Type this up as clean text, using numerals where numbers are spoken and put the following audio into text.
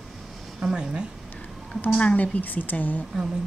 เอาใหม่ไหม ก็ต้องล้างเล็บอีกสิเจ๊ เอาไม่